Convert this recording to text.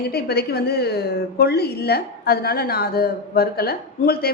என்கிட்ட இப்போதைக்கு வந்து கொள்ளு இல்லை, அதனால நான் அதை வறுக்கலை. உங்களுக்கு.